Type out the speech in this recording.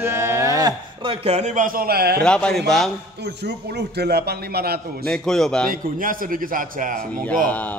Regane, Bang Soleh. Berapa ini, Bang? 78.500. Nego yo, Bang. Negonya sedikit saja. Monggo.